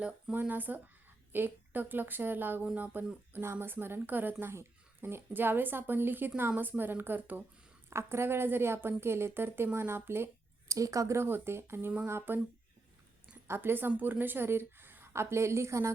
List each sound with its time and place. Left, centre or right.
0.3 s a woman's voice: right
7.9 s a woman's voice: right
10.7 s speech: right
11.2 s a woman's voice: right
13.5 s a woman's voice: right